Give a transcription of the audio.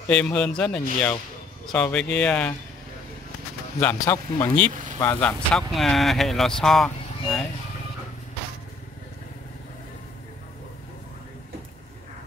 Êm hơn rất là nhiều so với cái giảm sóc bằng nhíp và giảm sóc hệ lò xo. Đấy.